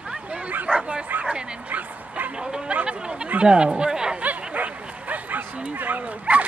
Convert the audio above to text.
We put the bars 10 inches. Go. She needs all those.